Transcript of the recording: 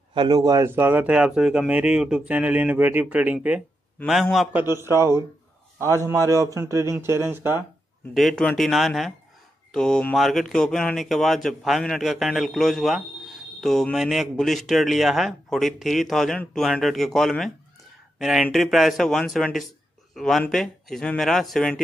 Hello guys, स्वागत है आप सभी का मेरे YouTube channel innovative trading पे। मैं हूं आपका दोस्त राहुल। आज हमारे option trading challenge का डे 29 है। तो मार्केट के ओपन होने के बाद जब 5 मिनट का कैंडल क्लोज हुआ तो मैंने एक बुलिश ट्रेड लिया है 43,200 के कॉल में। मेरा एंट्री प्राइस है 171 पे, इसमें मेरा 70।